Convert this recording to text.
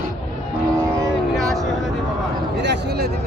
82 হলে দিব। 82 হলে দিবে।